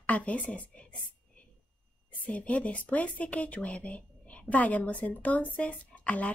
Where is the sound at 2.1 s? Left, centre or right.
Left.